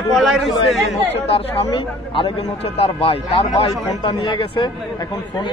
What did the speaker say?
হচ্ছে তার স্বামী, আরেকজন হচ্ছে তার ভাই। তার ভাই ফোনটা নিয়ে গেছে, এখন ফোন।